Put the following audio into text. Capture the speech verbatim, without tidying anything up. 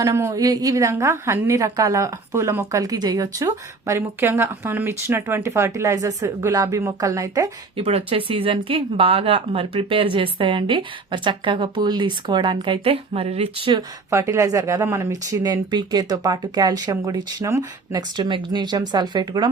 మనము ఈ- ఈ విధంగా అన్ని రకాల పూల మొక్కలకి చేయొచ్చు. మరి ముఖ్యంగా మనం ఇచ్చినటువంటి ఫర్టిలైజర్స్ గులాబీ మొక్కలను అయితే ఇప్పుడు వచ్చే సీజన్కి బాగా మరి ప్రిపేర్ చేస్తాయండి. మరి చక్కగా పూలు తీసుకోవడానికైతే మరి రిచ్ ఫర్టిలైజర్ కదా మనం ఇచ్చింది. ఎన్పీకేతో పాటు కాల్షియం కూడా ఇచ్చినాము. Next magnesium sulphate కూడా.